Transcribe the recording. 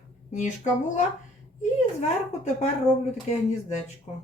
ніжка була. І зверху тепер роблю таке гніздечко.